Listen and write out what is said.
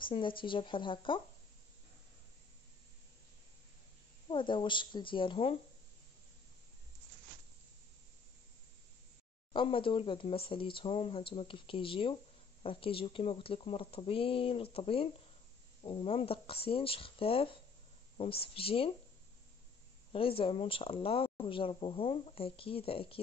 النتيجة بحال هكا. وهذا هو الشكل ديالهم. اما دول بعد ما ساليتهم هانتوما كيف كيجيو، راه كيجيو كما قلت لكم رطبين رطبين وما مدقسينش، خفاف ومسفجين. غير زعموا ان شاء الله وجربوهم، أكيد أكيد.